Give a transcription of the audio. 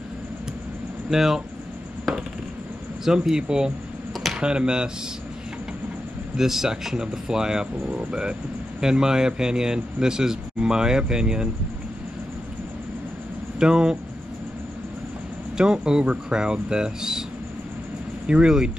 Now, some people kind of mess this section of the fly up a little bit. In my opinion, this is my opinion, don't overcrowd this. You really